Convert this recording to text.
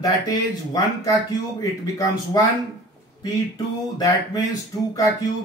That is 1 का cube, it becomes 1, P2 that means 2 का cube.